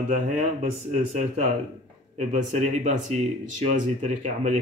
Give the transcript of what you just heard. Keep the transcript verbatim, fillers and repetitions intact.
هەیە. بەس سەرەتا بە سەریعی باسی شێوازی تەریقی عملی.